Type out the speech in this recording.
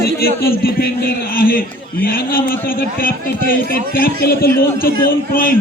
एकच डिफेंडर आहे. यांना मात्र आता टॅप करता येईल का? टॅप केलं तर लोनचे 2 पॉईंट.